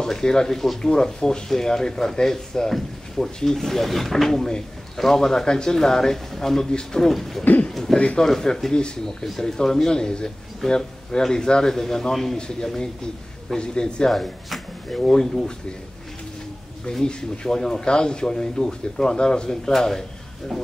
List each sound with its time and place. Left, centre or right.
0.0 s speech: centre
7.0 s speech: centre
12.4 s speech: centre
14.0 s speech: centre
17.0 s speech: left